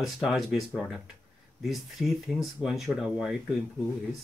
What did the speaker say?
Starch-based product. These three things one should avoid to improve his.